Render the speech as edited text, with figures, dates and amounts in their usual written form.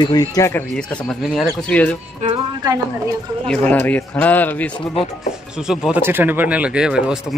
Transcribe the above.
देखो ये क्या कर रही है, इसका समझ में नहीं आ रहा कुछ भी है जो। हाँ, खाना कर रही है, खाना। ये बना रही है खाना। अभी सुबह बहुत अच्छी ठंड पड़ने लग गई है भाई दोस्तों।